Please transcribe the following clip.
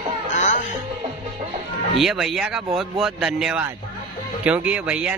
ये भैया का बहुत बहुत धन्यवाद, क्योंकि ये भैया।